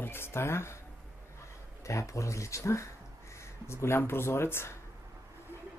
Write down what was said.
Стая. Тя е по-различна. С голям прозорец.